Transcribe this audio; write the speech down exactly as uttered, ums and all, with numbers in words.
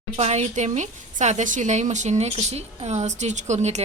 पहा, इथे मी साध्या शिलाई मशीनने कशी स्टिच करून घेतली.